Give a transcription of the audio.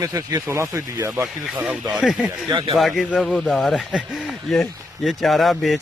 में से ये 1600 ही दिया है, बाकी तो सारा उधार ही दिया है। क्या ख्याल है? बाकी सब उधार है। ये चारा बेच।